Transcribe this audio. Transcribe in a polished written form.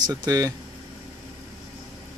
Ти.